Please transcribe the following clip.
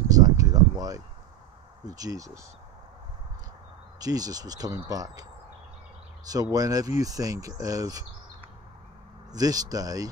Exactly that way with Jesus. Jesus was coming back. So whenever you think of this day,